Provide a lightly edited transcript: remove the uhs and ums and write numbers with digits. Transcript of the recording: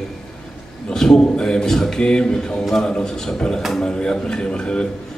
נוספו משחקים, וכמובן אני לא צריך לספר לכם על עליית מחירים אחרת.